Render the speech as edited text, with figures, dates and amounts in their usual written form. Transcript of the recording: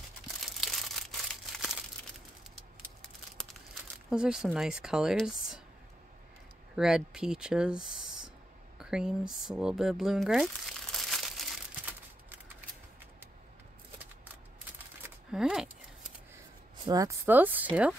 Those are some nice colors. Red peaches, creams, a little bit of blue and gray. All right, so that's those two.